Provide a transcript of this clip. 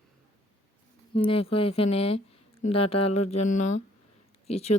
দেখো এখানে ডাঁটা আলুর জন্য কিছু।